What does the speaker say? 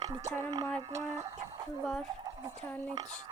Bir tane magma küpü var. Bir tane kişi.